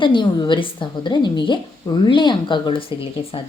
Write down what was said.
ನೀವು ವಿವರಿಸ್ತಾ ಹೋದರೆ ನಿಮಗೆ ಒಳ್ಳೆಯ ಅಂಕಗಳು ಸಿಗಲಿಕ್ಕೆ ಸಾಧ್ಯ.